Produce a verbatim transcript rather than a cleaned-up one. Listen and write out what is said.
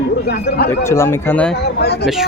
দেখছিলাম এখানে বেশ।